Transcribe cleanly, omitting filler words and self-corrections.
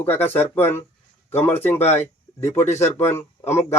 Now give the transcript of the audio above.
કાકા સરપંચ, કમલસિંહભાઈ ડેપ્યુટી સરપંચ, અમુક.